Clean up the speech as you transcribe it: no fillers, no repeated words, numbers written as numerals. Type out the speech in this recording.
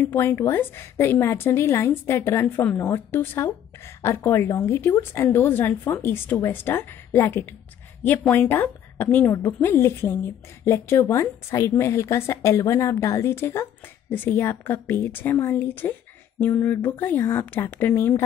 Point was the imaginary lines that run from north to south are called longitudes and those run from east to west are latitudes. ये point आप अपनी notebook में लिख लेंगे। Lecture 1 side में हल्का सा L1 आप डाल दीजिएगा। जैसे ये आपका पेज है मान लीजिए न्यू नोटबुक का, यहाँ आप चैप्टर नेम।